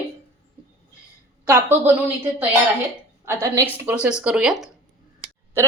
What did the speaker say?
काप बनवून इथे तयार आहेत. आता नेक्स्ट प्रोसेस करूयात. तर.